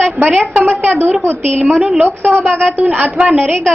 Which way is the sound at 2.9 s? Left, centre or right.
Right.